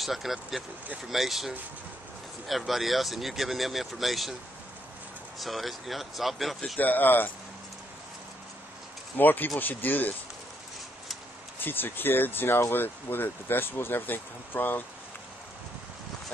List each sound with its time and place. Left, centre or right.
0.0 s speech: centre
5.4 s speech: centre
6.8 s speech: left
9.2 s speech: left
11.6 s speech: left